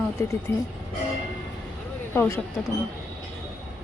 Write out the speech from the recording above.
होते तिथे, पाहू शकता तुम्ही.